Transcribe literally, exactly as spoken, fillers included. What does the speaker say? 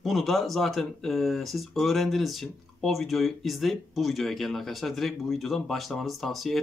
Bunu da zaten e, siz öğrendiğiniz için o videoyu izleyip bu videoya gelin arkadaşlar. Direkt bu videodan başlamanızı tavsiye.